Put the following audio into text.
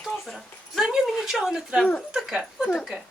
Добра. Взамін мені нічого не треба. Ну таке, отаке.